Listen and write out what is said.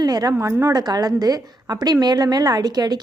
நேரம் மண்ணோட கலந்து அப்படி மேலே மேலே அடிக்க அடிக்க.